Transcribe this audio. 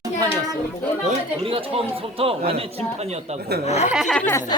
진판이었어. 우리가 처음부터 완전 진판이었다고.